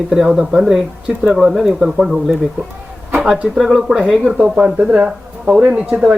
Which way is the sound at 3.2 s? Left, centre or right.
Centre.